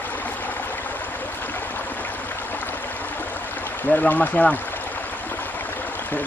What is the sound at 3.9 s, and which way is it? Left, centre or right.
Speech, left.